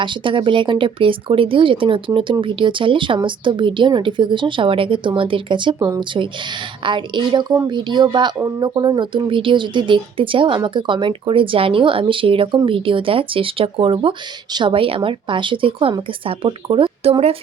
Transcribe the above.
পাশে থাকা বেল আইকনটা প্রেস করে দিও, যাতে নতুন নতুন ভিডিও ছাড়লে সমস্ত ভিডিও নোটিফিকেশন সবার আগে তোমাদের কাছে পৌঁছয়। আর এই রকম ভিডিও বা অন্য কোনো নতুন ভিডিও যদি দেখতে চাও, আমাকে কমেন্ট করে জানিও, আমি সেই রকম ভিডিও দেওয়ার চেষ্টা করব। সবাই আমার পাশে থেকো, আমাকে সাপোর্ট করো তোমরা।